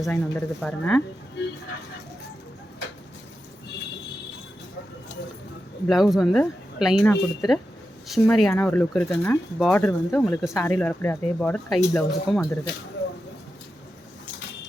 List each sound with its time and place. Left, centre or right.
0.0 s speech: centre
1.4 s vehicle: left
5.9 s speech: centre